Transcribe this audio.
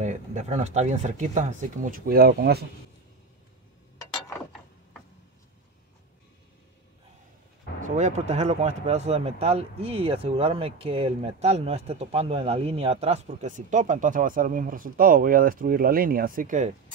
De freno está bien cerquita, así que mucho cuidado con eso. Voy a protegerlo con este pedazo de metal y asegurarme que el metal no esté topando en la línea atrás, porque si topa entonces va a ser el mismo resultado, voy a destruir la línea. Así que